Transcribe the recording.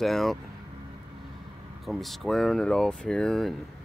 Out. Gonna be squaring it off here and